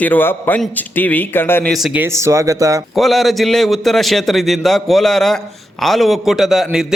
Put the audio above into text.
ಇರುವ punch TV Kannada ನ್ಯೂಸ್ಗೆ ಸ್ವಾಗತ. ಕೋಲಾರ ಜಿಲ್ಲೆ ಉತ್ತರ ಕ್ಷೇತ್ರದಿಂದ ಕೋಲಾರ ಹಾಲು ಒಕ್ಕೂಟದ.